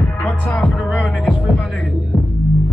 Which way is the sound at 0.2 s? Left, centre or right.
Left.